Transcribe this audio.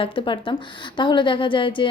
রাখতে পারতাম, তাহলে দেখা যায় যে।